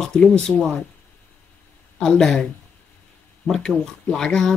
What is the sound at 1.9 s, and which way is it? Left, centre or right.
Speech, centre.